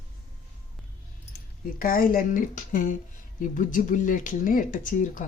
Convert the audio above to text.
ఈ కాయలన్నిటినీ, ఈ బుజ్జి బుల్లెట్లని ఇట్ట చీరుకో.